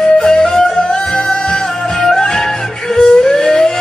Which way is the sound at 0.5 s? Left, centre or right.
Centre.